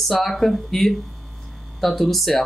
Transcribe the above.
Saca e tá tudo certo.